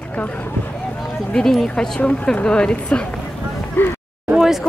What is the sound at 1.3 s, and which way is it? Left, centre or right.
Speech, centre.